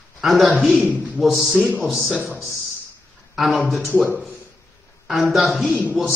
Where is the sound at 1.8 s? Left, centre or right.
Centre.